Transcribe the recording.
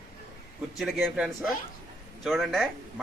కుర్చీల game friends చూడండి.